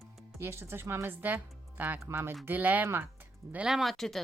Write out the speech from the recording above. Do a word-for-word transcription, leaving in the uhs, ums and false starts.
Jeszcze coś mamy z D? Tak, mamy dylemat. Dylemat, czy też